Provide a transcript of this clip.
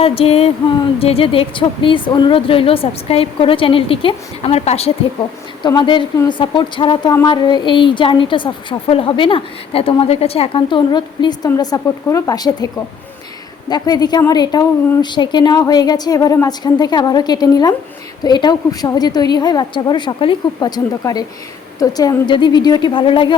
যে যে যে দেখছো, প্লিজ অনুরোধ রইল, সাবস্ক্রাইব করো চ্যানেলটিকে, আমার পাশে থেকো। তোমাদের সাপোর্ট ছাড়া তো আমার এই জার্নিটা সফল হবে না, তাই তোমাদের কাছে একান্ত অনুরোধ, প্লিজ তোমরা সাপোর্ট করো, পাশে থেকো। দেখো, এদিকে আমার এটাও সেঁকে নেওয়া হয়ে গেছে। এবারে মাঝখান থেকে আবারও কেটে নিলাম। তো এটাও খুব সহজে তৈরি হয়, বাচ্চা বড় সকলেই খুব পছন্দ করে। তো যদি ভিডিওটি ভালো লাগে।